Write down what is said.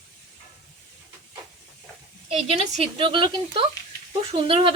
এই জন্য ছিদ্রগুলো কিন্তু খুব সুন্দরভাবে।